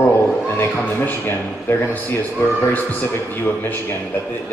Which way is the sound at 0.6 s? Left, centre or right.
Left.